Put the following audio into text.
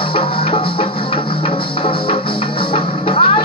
(no speech)